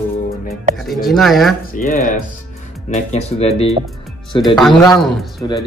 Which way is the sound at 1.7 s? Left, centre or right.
Left.